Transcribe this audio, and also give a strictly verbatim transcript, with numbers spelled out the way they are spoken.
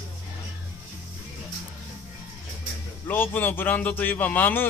ロープのブランドといえばマムー。